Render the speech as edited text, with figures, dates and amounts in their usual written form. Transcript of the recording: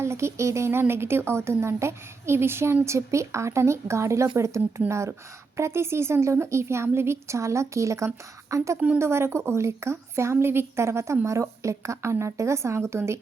వాళ్ళకి ఏదైనా నెగిటివ్ అవుతుందంటే ఈ విషయాన్ని చెప్పి ఆటని గాడిలో పెడుతుంటున్నారు. ప్రతి సీజన్లోనూ ఈ ఫ్యామిలీ వీక్ చాలా కీలకం. అంతకుముందు వరకు ఓ లెక్క, ఫ్యామిలీ వీక్ తర్వాత మరో లెక్క అన్నట్టుగా సాగుతుంది.